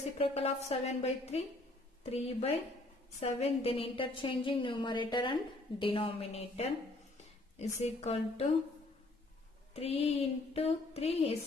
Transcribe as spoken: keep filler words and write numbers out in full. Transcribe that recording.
Reciprocal of seven by three, three by seven, then interchanging numerator and denominator is equal to three into three is.